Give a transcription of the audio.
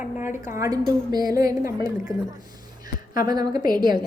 കണ്ണാടി കാടിന്റെ മേലെയാണ് നമ്മൾ നിൽക്കുന്നത്. അപ്പോൾ നമുക്ക് പേടിയാവില്ല.